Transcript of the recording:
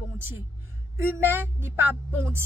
Bondie. Imin, li pa Bondie.